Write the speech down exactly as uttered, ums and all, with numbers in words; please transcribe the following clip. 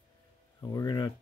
And we're gonna